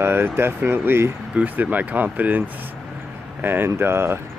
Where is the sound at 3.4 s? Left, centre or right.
Right.